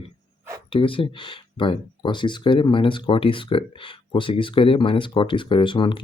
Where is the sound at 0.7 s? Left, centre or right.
Left.